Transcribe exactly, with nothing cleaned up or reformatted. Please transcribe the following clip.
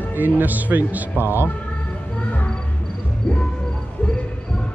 In the Sphinx Bar.